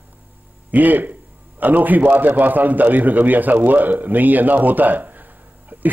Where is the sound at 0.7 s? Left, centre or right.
Right.